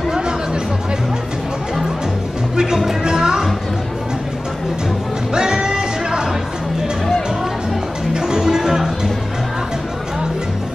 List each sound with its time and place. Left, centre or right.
2.5 s music: centre
5.3 s music: centre
8.1 s music: centre